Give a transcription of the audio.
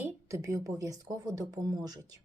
Тобі обов'язково допоможуть.